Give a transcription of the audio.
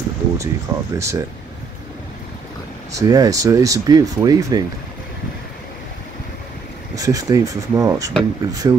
The border, you can't miss it. So yeah, so it's a beautiful evening. The 15th of March, it feels.